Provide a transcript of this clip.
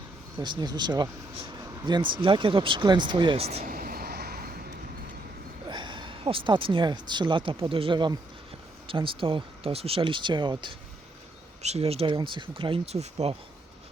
Też nie słyszała. Więc jakie to przekleństwo jest? Ostatnie 3 lata, podejrzewam, często to słyszeliście od przyjeżdżających Ukraińców, bo